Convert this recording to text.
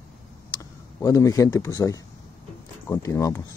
Bueno, mi gente, pues ahí continuamos.